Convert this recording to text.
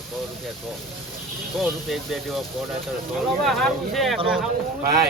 100 રૂપિયા, 100, 100 રૂપિયા, એક બે જેવા 275, 100 રૂપિયા. ભાઈ.